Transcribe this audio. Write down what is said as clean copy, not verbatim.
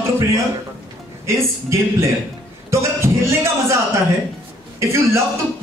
Entrepreneur is game player. तो अगर खेलने का मजा आता है, if you love to